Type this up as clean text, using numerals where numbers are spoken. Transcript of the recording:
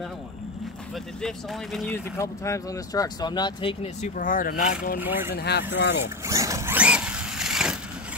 That one. But the diff's only been used a couple times on this truck, so I'm not taking it super hard. I'm not going more than half throttle.